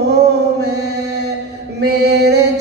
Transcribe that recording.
में मेरे।